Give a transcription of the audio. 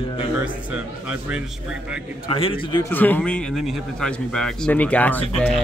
I managed to bring it back into I hit it to do to the homie, and then he hypnotized me back. So then he got you back.